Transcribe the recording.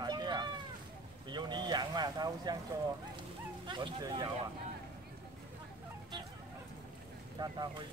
这样，比如你养嘛，它互相捉，蚊子咬啊，看它会。